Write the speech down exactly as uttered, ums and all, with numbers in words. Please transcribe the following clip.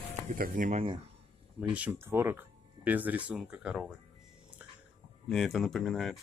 Итак, внимание, мы ищем творог без рисунка коровы. Мне это напоминает.